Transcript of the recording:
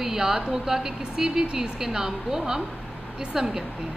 याद होगा कि किसी भी चीज़ के नाम को हम इसम कहते हैं।